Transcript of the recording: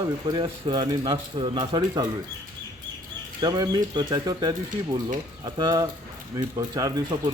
विपर्यास आणि नासाडी चालू आहे. त्यामुळे मी त्याच्यावर त्या दिवशी बोललो. आता मी 4 दिवसापूर्वी.